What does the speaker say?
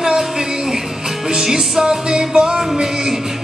Nothing, but she's something for me.